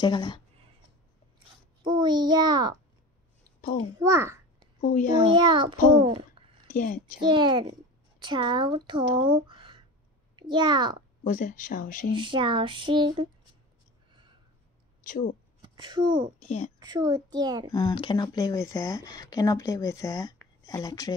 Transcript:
这个嘞？不要碰。哇！不要碰电插头，要不是小心。小心触触电。触电。 Cannot play with the electric.